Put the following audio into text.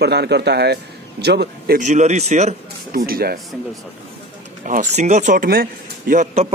प्रदान करता है जब एक्सिलरी शेयर टूट जाए। Single shot. हाँ, सिंगल शॉट में यह तब।